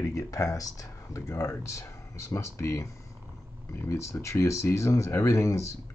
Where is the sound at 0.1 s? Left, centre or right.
Left.